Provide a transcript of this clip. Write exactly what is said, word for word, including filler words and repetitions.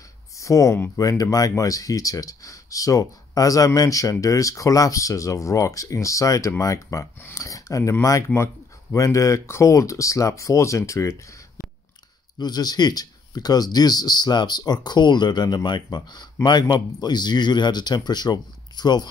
form when the magma is heated. So, as I mentioned, there is collapses of rocks inside the magma, and the magma, when the cold slab falls into it, loses heat because these slabs are colder than the magma. Magma is usually at a temperature of twelve.